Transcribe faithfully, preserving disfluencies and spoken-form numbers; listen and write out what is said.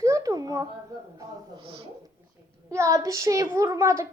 Mu? Ya bir şey vurmadık.